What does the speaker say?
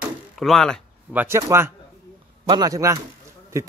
Loa này và chiếc loa, bắt loa chiếc loa. Thì.